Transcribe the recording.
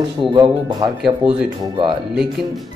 होगा वो बाहर के अपोजिट होगा, लेकिन।